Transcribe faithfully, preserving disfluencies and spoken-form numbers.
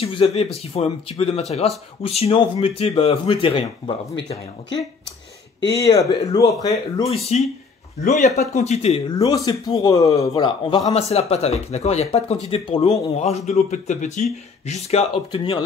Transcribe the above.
Si vous avez, parce qu'il faut un petit peu de matière grasse, ou sinon vous mettez, bah, vous mettez rien. Voilà, vous mettez rien, ok. Et euh, bah, l'eau après, l'eau ici, l'eau, il n'y a pas de quantité. L'eau, c'est pour, euh, voilà, on va ramasser la pâte avec, d'accord? Il n'y a pas de quantité pour l'eau, on rajoute de l'eau petit à petit jusqu'à obtenir.